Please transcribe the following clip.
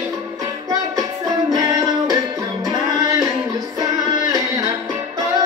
What's the matter with your mind and your sign?